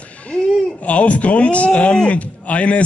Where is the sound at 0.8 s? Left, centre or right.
Left.